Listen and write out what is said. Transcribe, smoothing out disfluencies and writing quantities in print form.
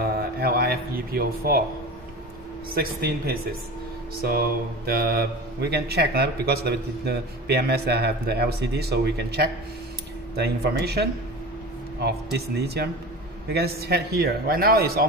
LiFePO4, 16 pieces. So we can check now because the BMS have the LCD, so we can check the information of this lithium. We can check here. Right now it's